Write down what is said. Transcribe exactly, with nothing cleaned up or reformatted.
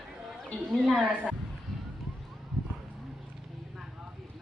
อิมินา